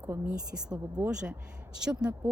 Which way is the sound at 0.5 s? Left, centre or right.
Centre.